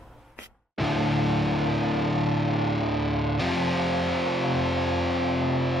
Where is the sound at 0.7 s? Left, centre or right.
Centre.